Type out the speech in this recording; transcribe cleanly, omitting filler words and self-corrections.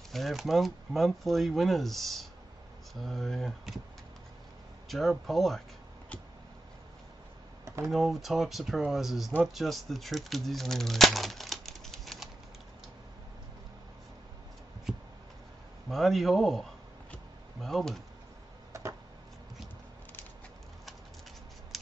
They have monthly winners. So, Jared Polec. Win all types of prizes, not just the trip to Disneyland. Marty Hore, Melbourne.